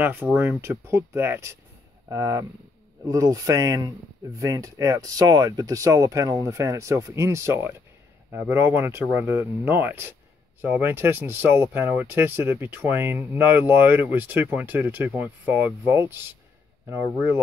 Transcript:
Enough room to put that little fan vent outside, but the solar panel and the fan itself inside. But I wanted to run it at night. So I've been testing the solar panel. It tested it between no load, it was 2.2 to 2.5 volts, and I realized